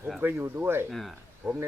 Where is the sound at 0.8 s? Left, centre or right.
Centre.